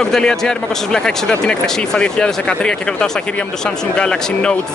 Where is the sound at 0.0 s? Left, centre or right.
Centre.